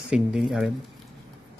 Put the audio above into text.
สิ่งดีอะไร